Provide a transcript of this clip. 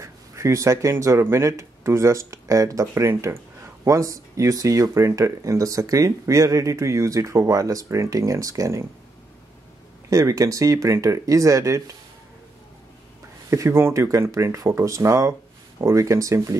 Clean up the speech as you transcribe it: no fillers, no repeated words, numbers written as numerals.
Few seconds or a minute to just add the printer. Once you see your printer in the screen, we are ready to use it for wireless printing and scanning. Here we can see printer is added. If you want, you can print photos now, or we can simply